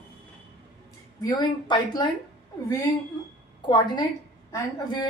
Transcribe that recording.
Viewing pipeline, viewing coordinate and viewing.